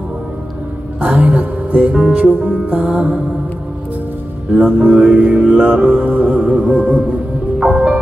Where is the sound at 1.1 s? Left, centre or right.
Right.